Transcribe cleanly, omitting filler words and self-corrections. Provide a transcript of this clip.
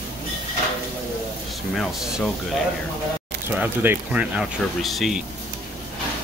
Smells so good in here. So after they print out your receipt,